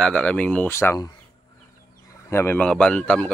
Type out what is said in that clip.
Alaga kaming musang. Yan, may mga bantam.